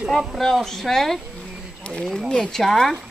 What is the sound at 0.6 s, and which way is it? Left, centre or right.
Speech, centre.